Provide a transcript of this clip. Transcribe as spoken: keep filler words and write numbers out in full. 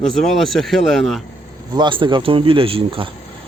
Називалася Хелена. Власник автомобіля жінка.